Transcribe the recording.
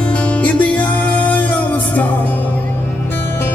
In the eye of a storm.